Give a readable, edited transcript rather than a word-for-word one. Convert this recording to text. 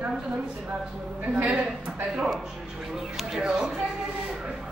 Να μην σε γράψουμε εδώ. Θα τρώω.